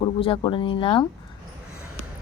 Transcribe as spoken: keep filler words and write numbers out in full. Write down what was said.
পূজা করে নিলাম।